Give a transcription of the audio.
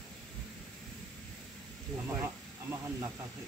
Ama khan Naga khan.